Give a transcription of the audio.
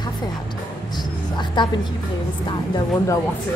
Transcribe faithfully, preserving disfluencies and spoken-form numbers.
Kaffee hatte. Und ach, da bin ich übrigens, da in der Wunderwaffel.